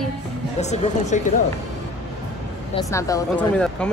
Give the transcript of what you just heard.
That's the girl from Shake It Up. That's not Bella Thorne. Don't tell me that. Comment.